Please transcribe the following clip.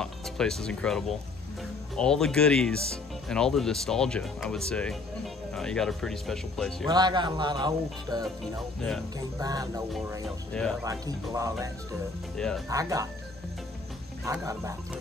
This place is incredible. All the goodies and all the nostalgia, I would say. You got a pretty special place here. Well, I got a lot of old stuff, you know, people can't find nowhere else. Yeah. I keep a lot of that stuff. Yeah. I got about